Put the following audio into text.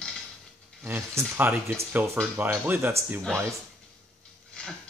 And his body gets pilfered by, I believe that's the wife.